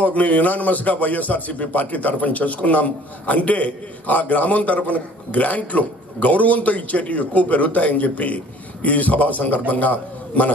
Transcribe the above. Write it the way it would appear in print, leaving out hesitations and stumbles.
మేము యునానిమస్గా వైఎస్ఆర్సీపీ పార్టీ తరఫున చేసుకున్నాం అంటే ఆ గ్రామం తరఫున గ్రాంట్లు గౌరవంతో ఇచ్చేటివి ఎక్కువ పెరుగుతాయని చెప్పి ఈ సభా సందర్భంగా మన.